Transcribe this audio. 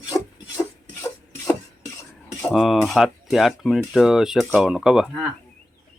7થી 8 minute શેકાવાનો કબા. હા.